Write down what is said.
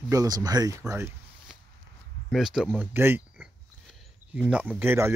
Building some hay, right? Messed up my gate. You knocked my gate out.